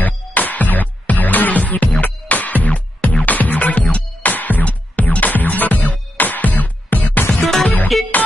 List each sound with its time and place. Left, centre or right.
0.0 s music: left
7.4 s music: centre